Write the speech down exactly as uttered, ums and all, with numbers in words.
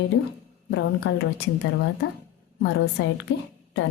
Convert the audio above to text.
Brown colour వచ్చిన తర్వాత మరో సైడ్కి. టర్న్.